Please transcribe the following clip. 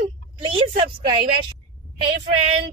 Please subscribe. Hey friends.